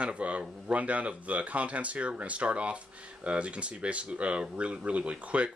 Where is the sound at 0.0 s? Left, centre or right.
Right.